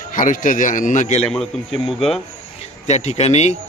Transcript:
Harvest न केल्यामुळं तुमचे मुगं त्या ठिकाणी.